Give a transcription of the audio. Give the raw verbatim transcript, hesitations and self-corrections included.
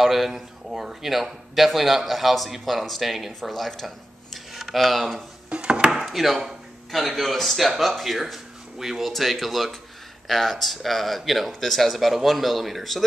In, or, you know, definitely not a house that you plan on staying in for a lifetime. Um, you know, kind of go a step up here. We will take a look at, uh, you know, this has about a one millimeter. So